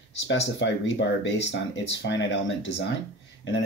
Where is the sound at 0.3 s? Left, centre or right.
Left.